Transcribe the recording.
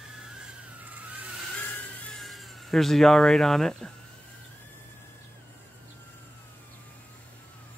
There's the yaw rate on it.